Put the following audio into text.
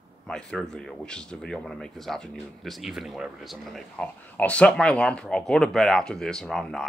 My third video, which is the video I'm going to make this afternoon, this evening, whatever it is I'm going to make. I'll set my alarm. I'll go to bed after this around 9.